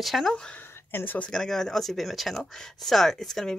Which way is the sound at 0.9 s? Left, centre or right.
Left.